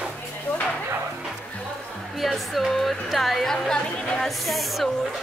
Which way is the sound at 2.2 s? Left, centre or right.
Centre.